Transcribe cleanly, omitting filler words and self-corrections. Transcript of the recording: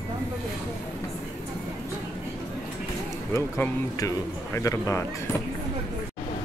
Welcome to Hyderabad.